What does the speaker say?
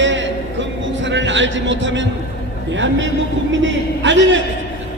건국사를 알지 못하면 대한민국 국민이 아니라.